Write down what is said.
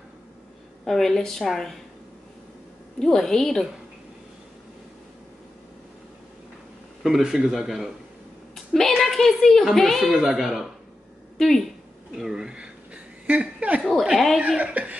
All right, let's try. You a hater. How many fingers I got up? Man, I can't see your How many fingers I got up? 3. All right. So aggy.